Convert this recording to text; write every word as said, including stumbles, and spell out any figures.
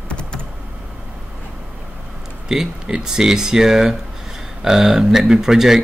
Okay, it says here, um, NetBeans project.